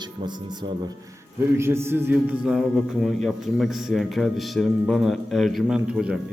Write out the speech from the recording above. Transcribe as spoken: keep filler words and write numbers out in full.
Çıkmasını sağlar. Ve ücretsiz yıldızname bakımı yaptırmak isteyen kardeşlerim bana Ercüment Hocam.